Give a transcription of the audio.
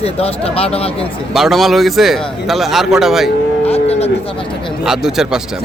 10টা 12টা মাল কিনছি। 12টা মাল হয়ে গেছে। তাহলে আর কটা ভাই? আর কেন 2-4 5টা কিনবো। আর 2-4 5টা।